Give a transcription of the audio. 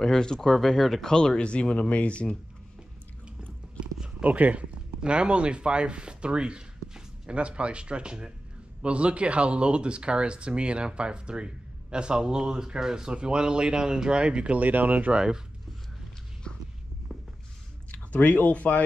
But here's the Corvette here. The color is even amazing. Okay, now I'm only 5'3", and that's probably stretching it. But look at how low this car is to me, and I'm 5'3". That's how low this car is. So if you want to lay down and drive, you can lay down and drive. 305.